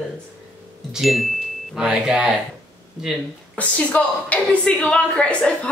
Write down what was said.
Jin. My guy. Jin. She's got every single one correct so far.